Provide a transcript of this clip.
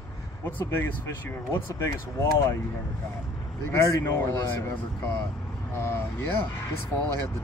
What's the biggest fish you've ever? What's the biggest walleye you've ever caught? Biggest I already know where this is. I've ever caught. Yeah, this fall I had the